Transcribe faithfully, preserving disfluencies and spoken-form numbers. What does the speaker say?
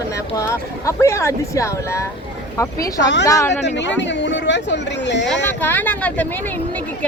அப்போ அப்ப ஏன் அதிர்ச்சி ஆகல? அப்பயே ஷாக் தான். ஆனா நீங்க மீன் நீங்க முந்நூறு ரூபாய் சொல்றீங்களே. ஆமா, காணாங்கத்த மீன் இன்னைக்கு.